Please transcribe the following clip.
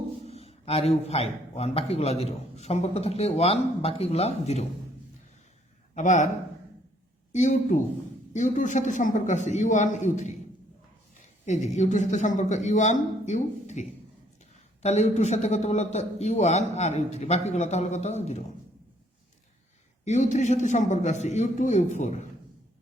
Are you 5, 1, বাকিগুলা zero. সম্পর্ক থাকলে one, বাকিগুলা zero. আবার you two, you টুর সাথে সম্পর্ক আছে you one, you three. এই যে ইউ টুর সাথে সম্পর্ক you one, you three. তাহলে ইউ টুর সাথে কত বলতো? You one are you three, বাকিগুলো তাহলে কত? জিরো। You থ্রির সাথে সম্পর্ক আছে you two, you four.